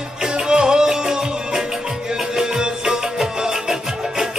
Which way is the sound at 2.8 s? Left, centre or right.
Centre.